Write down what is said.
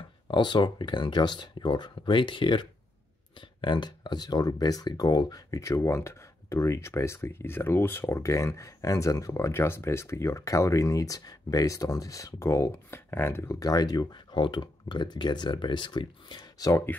Also, you can adjust your weight here and as your basically goal which you want to reach, basically either lose or gain, and then it will adjust basically your calorie needs based on this goal, and it will guide you how to get there basically. So if